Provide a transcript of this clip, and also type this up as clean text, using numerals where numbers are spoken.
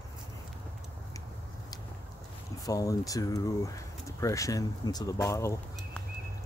And fall into depression, into the bottle.